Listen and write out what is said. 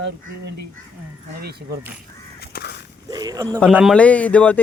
അവർക്ക് വേണ്ടി അങ്ങനെ വീശി കൊടുത്തു. അപ്പം നമ്മൾ ഇതുപോലത്തെ.